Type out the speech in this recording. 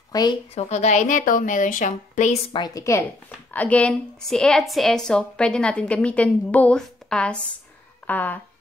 Okay? So, kagaya nito, meron siyang place particle. Again, si e at si eso, pwede natin gamitin both as